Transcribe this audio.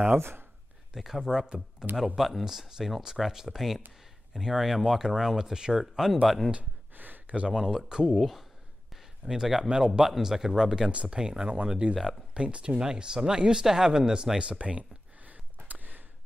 They cover up the metal buttons so you don't scratch the paint. And here I am walking around with the shirt unbuttoned because I want to look cool. That means I got metal buttons I could rub against the paint. I don't want to do that. Paint's too nice. I'm not used to having this nice a paint.